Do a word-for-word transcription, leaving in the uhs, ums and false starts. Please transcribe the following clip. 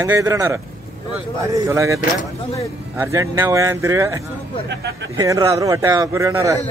ಹೆಂಗೈತ್ರಿ ಅಣ್ಣಾರ? ಚಲೋ ಆಗೈತ್ರಿ. ಅರ್ಜೆಂಟ್ನ್ಯಾಗ ಒಯ್ಯ ಅಂತೀರಿ, ಏನ್ರ ಆದ್ರೂ ಹೊಟ್ಟೆ ಹಾಕುರಿ ಅಣ್ಣಾರ.